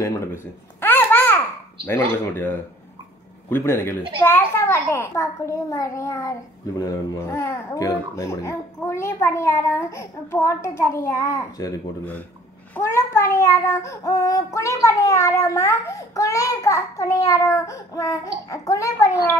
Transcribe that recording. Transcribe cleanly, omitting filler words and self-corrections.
Nine மட்டும் பேசு. Nine மட்டும் பேச மாட்டியா? குழிப்பணியாரம் கேளு. பேச மாட்டேன். குழி பணியாரம். குழி பணியாரம் வேணுமா? கேளு. நைன் மட்டும். குழி பணியாரம் போட்டு தரியா? சரி போட்டுக்கலாம். குழி பணியாரம், குழி பணியாரமா, குழி பணியாரம், குழி பணியாரம்.